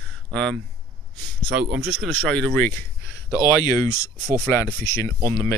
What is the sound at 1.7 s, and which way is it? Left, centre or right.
Speech, centre.